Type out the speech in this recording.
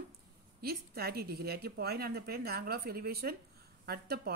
Is 30 degree. At a point on the plane, the angle of elevation at the